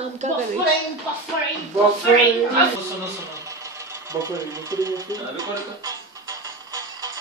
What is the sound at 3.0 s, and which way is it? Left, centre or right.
Sewing machine, centre.